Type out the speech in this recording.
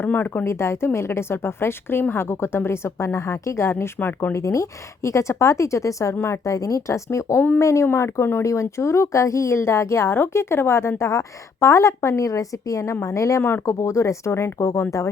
ಮಾಡ್ಕೊಂಡಿದ್ದಾಯಿತು. ಮೇಲ್ಗಡೆ ಸ್ವಲ್ಪ fresh cream ಹಾಗೂ ಕೊತ್ತಂಬರಿ ಸೊಪ್ಪನ್ನು ಹಾಕಿ ಗಾರ್ನಿಷ್ ಮಾಡ್ಕೊಂಡಿದ್ದೀನಿ. ಈಗ ಚಪಾತಿ ಜೊತೆ ಸರ್ವ್ ಮಾಡ್ತಾ ಇದ್ದೀನಿ. ಟ್ರಸ್ಟ್ ಮೀ, ಒಮ್ಮೆ ನೀವು ಮಾಡ್ಕೊಂಡು ನೋಡಿ, ಒಂಚೂರು ಕಹಿ ಇಲ್ದಾಗೆ ಆರೋಗ್ಯಕರವಾದಂತಹ ಪಾಲಕ್ ಪನ್ನೀರ್ ರೆಸಿಪಿಯನ್ನು ಮನೇಲೇ ಮಾಡ್ಕೋಬೋದು. ರೆಸ್ಟೋರೆಂಟ್ಗೆ ಹೋಗುವಂಥ.